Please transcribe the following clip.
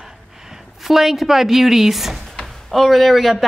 Flanked by beauties. Over there we got